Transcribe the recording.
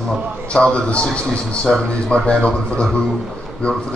I'm a child of the 60s and 70s. My band opened for The Who. We opened for the